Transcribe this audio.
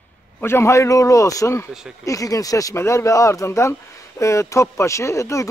Hocam hayırlı uğurlu olsun. Teşekkür. 2 gün seçmeler ve ardından Topbaşı duygu.